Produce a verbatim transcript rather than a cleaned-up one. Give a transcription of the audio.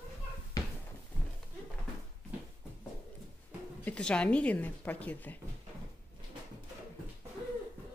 Это же Амирины пакеты.